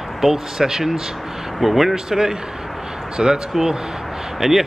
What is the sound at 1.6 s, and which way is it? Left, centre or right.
Speech, centre.